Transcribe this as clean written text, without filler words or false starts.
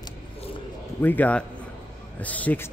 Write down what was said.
We got a